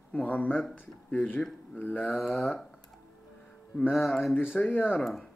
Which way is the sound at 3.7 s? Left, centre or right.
Left.